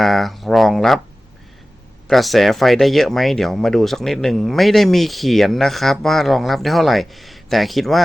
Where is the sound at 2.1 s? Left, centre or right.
Centre.